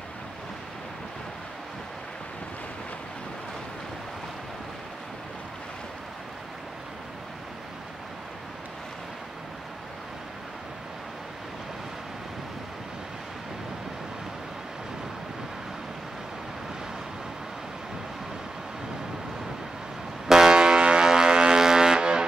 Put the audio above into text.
(no speech)